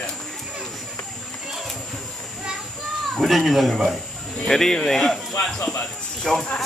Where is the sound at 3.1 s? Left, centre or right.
Centre.